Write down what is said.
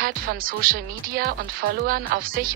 Von Social Media und Followern auf sich.